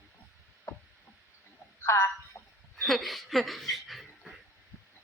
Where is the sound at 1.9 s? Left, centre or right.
Left.